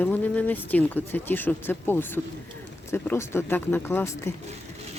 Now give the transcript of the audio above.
Вони не на стінку, це ті, що це посуд. Це просто так накласти.